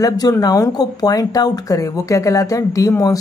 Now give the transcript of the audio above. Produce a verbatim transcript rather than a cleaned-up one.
मतलब जो नाउन को पॉइंट आउट करे वो क्या कहलाते हैं?